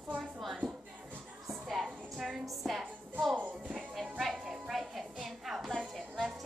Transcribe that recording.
Fourth one. Step, turn, step, hold, right hip, right hip, right hip, in, out, left hip, left hip.